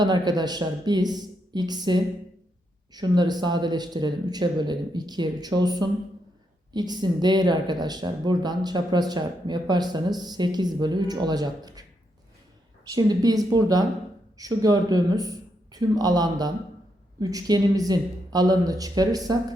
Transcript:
Arkadaşlar biz x'i şunları sadeleştirelim. 3'e bölelim. 2'ye 3 olsun. X'in değeri arkadaşlar buradan çapraz çarpımı yaparsanız 8 bölü 3 olacaktır. Şimdi biz buradan şu gördüğümüz tüm alandan üçgenimizin alanını çıkarırsak.